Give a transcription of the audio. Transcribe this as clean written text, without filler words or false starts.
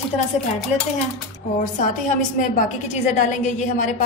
अच्छी तरह से फेंट लेते हैं और साथ ही हम इसमें बाकी की चीज़ें डालेंगे। ये हमारे पास।